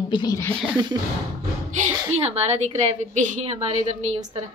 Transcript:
भी नहीं रहा है। ये हमारा दिख रहा है, फिर भी हमारे इधर नहीं उस तरह।